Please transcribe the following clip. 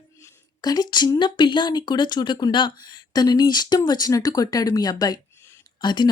కానీ చిన్న పిల్ల అని కూడా చూడకుండా తనని ఇష్టం వచ్చినట్టు కొట్టాడు మీ అబ్బాయి. అది.